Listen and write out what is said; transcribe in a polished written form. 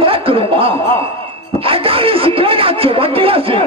करूंगा। अगर इस बेगा चौबटिया से।